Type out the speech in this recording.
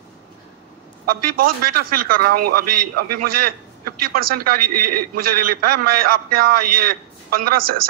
अभी बहुत better feel कर रहा हूँ। अभी मुझे 50% का मुझे रिलीफ है। मैं आपके यहाँ ये 15।